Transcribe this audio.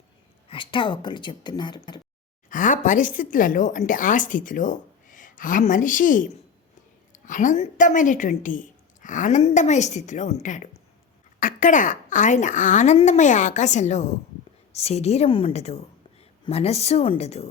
అష్టావక్రులు చెప్తున్నారు. ఆ పరిస్థితులలో అంటే ఆ స్థితిలో ఆ మనిషి అనంతమైనటువంటి ఆనందమయ స్థితిలో ఉంటాడు. అక్కడ ఆయన ఆనందమయ ఆకాశంలో శరీరం ఉండదు, మనస్సు ఉండదు.